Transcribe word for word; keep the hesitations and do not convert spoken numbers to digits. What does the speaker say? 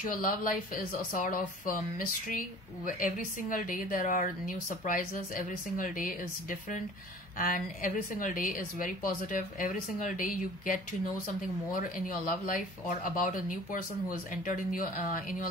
Your love life is a sort of uh, mystery. Every single day there are new surprises. Every single day is different, and every single day is very positive. Every single day you get to know something more in your love life or about a new person who has entered in your uh, in your